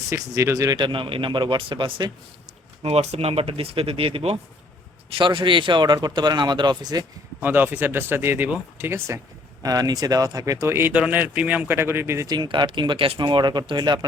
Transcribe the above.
600, এটার নাম, এই নাম্বারে হোয়াটসঅ্যাপ আছে। আমি হোয়াটসঅ্যাপ নাম্বারটা ডিসপ্লেতে দিয়ে দিব। সরাসরি এসে অর্ডার করতে পারেন আমাদের অফিসে। আমাদের অফিস অ্যাড্রেসটা দিয়ে দিব, ঠিক আছে, নিচে দেওয়া থাকবে। তো এই ধরনের প্রিমিয়াম ক্যাটাগরির ভিজিটিং কার্ড কিংবা cash memo order করতে হলে আপনার